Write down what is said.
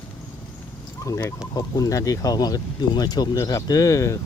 จังใดก็ขอบคุณท่านที่เข้ามาดูมาชมด้วยครับเด้อ